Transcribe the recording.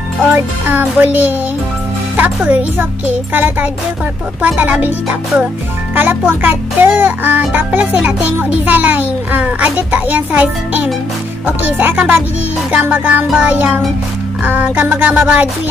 Oh, boleh. Tak apa, it's okay. Kalau tak ada, kalau puan tak nak beli, tak apa. Kalau puan kata, tak apalah, saya nak tengok design lain. Ada tak yang saiz M? Okey, saya akan bagi gambar-gambar baju.